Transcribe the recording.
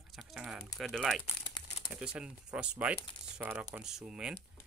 Kacang-kacangan kedelai. Tulisan Frostbite, suara konsumen.